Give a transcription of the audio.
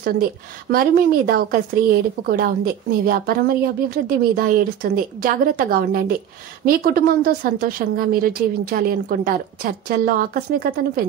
మరి మీ మీద ఒక స్త్రీ ఏడుపు కూడా ఉంది. మీ వ్యాపారం మరియు అభివృద్ధి మీద ఏడుస్తుంది. జాగ్రత్తగా ఉండండి. మీ కుటుంబంతో సంతోషంగా మీరు జీవించాలి అనుకుంటారు. చర్చల్లో ఆకస్మికతను.